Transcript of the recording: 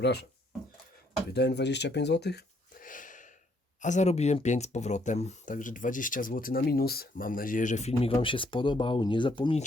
Proszę. Wydałem 25 zł, a zarobiłem 5 z powrotem. Także 20 zł na minus. Mam nadzieję, że filmik Wam się spodobał. Nie zapomnijcie.